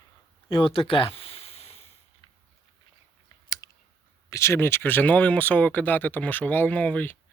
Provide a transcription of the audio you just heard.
І отаке. Підшипнички вже нові мусово кидати, тому що вал новий.